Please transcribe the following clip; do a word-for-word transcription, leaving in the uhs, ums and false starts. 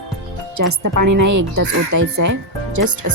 जास्त पाणी नाही एकदाच ओतायचं आहे, जस्ट.